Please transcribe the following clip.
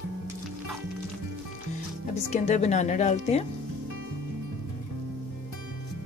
अब इसके अंदर बनाना डालते हैं।